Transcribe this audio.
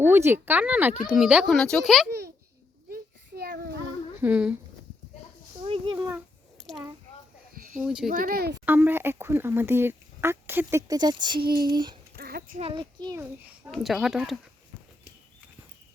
ওই যে কানা নাকি তুমি দেখো না চোখে? দেখছি আমি। হুম। ওই যে মাছটা। ওই যে ওইদিকে। আমরা এখন আমাদের আখক্ষেত দেখতে যাচ্ছি। আজকাল কি হয়েছে? যাও, হাঁটো হাঁটো।